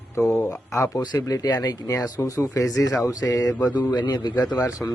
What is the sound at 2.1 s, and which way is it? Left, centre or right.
Speech, left.